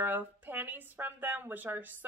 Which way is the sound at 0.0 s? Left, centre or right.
Right.